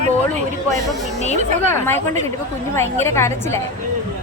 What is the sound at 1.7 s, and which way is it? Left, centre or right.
A woman's voice, centre.